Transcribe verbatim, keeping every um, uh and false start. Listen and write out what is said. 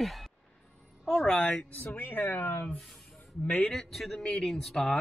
All right, so we have made it to the meeting spot.